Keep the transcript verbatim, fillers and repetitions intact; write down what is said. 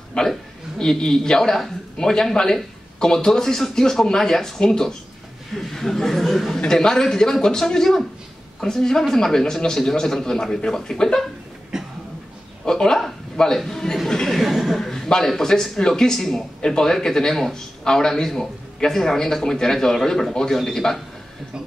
¿Vale? Y, y, y ahora Mojang vale como todos esos tíos con mallas juntos. De Marvel, que llevan, ¿cuántos años llevan? ¿Cuántos años llevan los de Marvel? No sé, no sé, yo no sé tanto de Marvel, pero ¿cincuenta? ¿Hola? Vale. Vale, pues es loquísimo el poder que tenemos ahora mismo, gracias a herramientas como Internet y todo el rollo, pero tampoco quiero anticipar.